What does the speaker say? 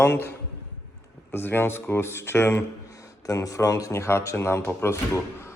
W związku z czym ten front nie haczy nam po prostu.